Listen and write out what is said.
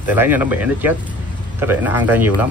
Thì lấy ra nó bẻ nó chết, cái rễ nó ăn ra nhiều lắm.